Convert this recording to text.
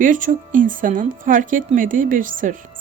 Birçok insanın fark etmediği bir sır.